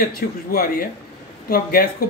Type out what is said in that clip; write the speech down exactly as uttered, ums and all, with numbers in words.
अच्छी खुशबू आ रही है। तो अब गैस को।